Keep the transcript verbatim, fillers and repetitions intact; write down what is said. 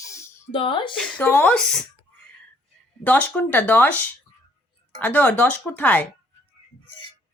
দশ। দশ, দশ কোনটা? দশ। আদর, দশ কোথায়?